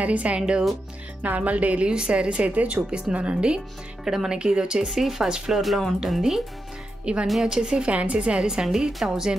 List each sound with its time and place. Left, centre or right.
0.0 s speech: right
1.9 s speech: right
4.0 s speech: centre
4.8 s speech: centre
7.1 s speech: right
7.4 s speech: centre
7.8 s speech: right
8.4 s a woman's voice: centre